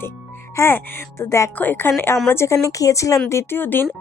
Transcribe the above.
হ্যাঁ, তো দেখো এখানে আমরা যেখানে খেয়েছিলাম দ্বিতীয় দিন,